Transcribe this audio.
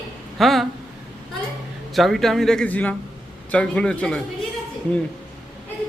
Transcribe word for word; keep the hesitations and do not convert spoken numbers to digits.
হ্যাঁ, চাবিটা আমি রেখেছিলাম, চাবি খুলে চলে। বেরিয়ে গেছে। হুম। এই।